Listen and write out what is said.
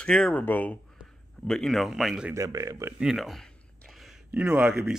Terrible. But, you know, my English ain't that bad. But, you know how I could be.